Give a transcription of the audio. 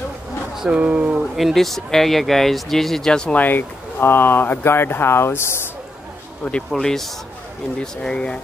So in this area, guys, this is just like a guardhouse for the police in this area.